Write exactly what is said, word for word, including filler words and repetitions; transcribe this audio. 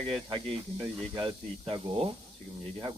자기 의견을 얘기할 수 있다고 지금 얘기하고.